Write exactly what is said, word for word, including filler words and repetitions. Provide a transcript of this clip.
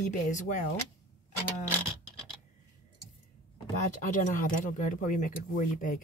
eBay as well. Uh, but I don't know how that'll go. It'll probably make it really big.